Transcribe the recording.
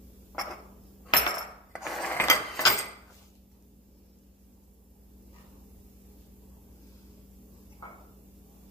(no speech)